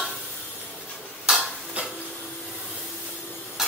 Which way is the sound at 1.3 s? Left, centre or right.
Centre.